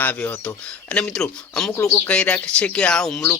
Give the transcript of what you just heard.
આવ્યો હતો. અને મિત્રો, અમુક લોકો કહી રહ્યા છે કે આ હુમલો